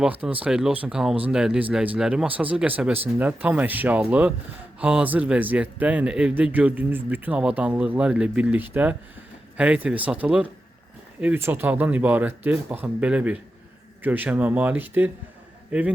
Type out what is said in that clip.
Vaxtınız xeyirli olsun kanalımızın dəyərli izləyiciləri. Masazır qəsəbəsində tam əşyalı, hazır vəziyyətdə, yəni evdə gördüyünüz bütün avadanlıqlar ilə birlikdə həyət evi satılır. Ev 3 otaqdan ibarətdir. Baxın, belə bir görkəmə malikdir. Evin